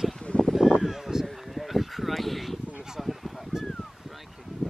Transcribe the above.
Crikey. From the side of the factory. Crikey.